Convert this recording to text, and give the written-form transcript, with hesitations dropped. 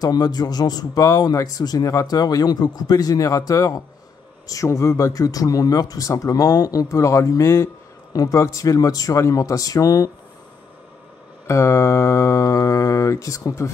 En mode d'urgence ou pas, on a accès au générateur. Vous voyez, on peut couper le générateur si on veut que tout le monde meure tout simplement. On peut le rallumer, on peut activer le mode suralimentation. Qu'est-ce qu'on peut